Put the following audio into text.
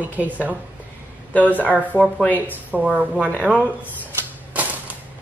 Queso. Those are 4 points for 1 ounce.